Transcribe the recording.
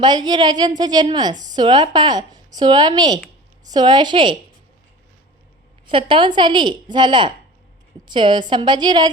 संभाजीराजांचा जन्म 16 मे 1657 साली झाला. संभाजीराजे.